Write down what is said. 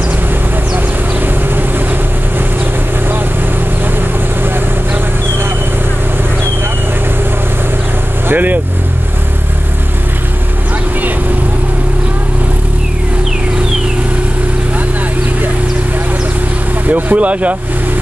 Beleza. Aqui. Lá na ilha, Eu fui lá já.